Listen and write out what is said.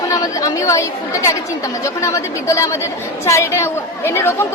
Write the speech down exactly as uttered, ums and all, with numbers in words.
আমাদের আমিও এই ফুলটাকে আগে চিনতাম না, যখন আমাদের বিদ্যালয়ে আমাদের স্যার এটা এনে রোপণ।